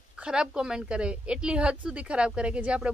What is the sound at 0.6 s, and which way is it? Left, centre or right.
A woman's voice, centre.